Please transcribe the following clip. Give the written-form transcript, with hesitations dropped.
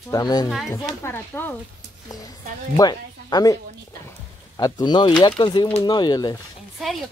Exactamente. Mejor para todos. Bueno, a mí, a tu novio, ya conseguimos un novio, Les. ¿En serio?